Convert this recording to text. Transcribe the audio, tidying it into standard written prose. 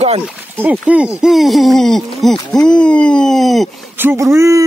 Super.